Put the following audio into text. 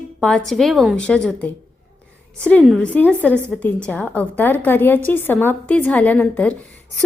पाचवे वंशज होते. श्री नृसिंह सरस्वतींच्या अवतार कार्याची समाप्ती झाल्यानंतर.